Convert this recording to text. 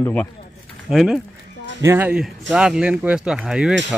काठमाडौँमा होइन, यहाँ 4 लेनको यस्तो हाइवे छ।